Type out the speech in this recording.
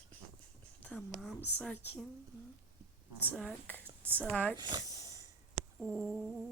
Tamam, sakin. Tak tak. Oo.